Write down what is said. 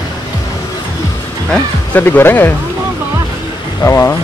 Bisa digoreng ya? Mau.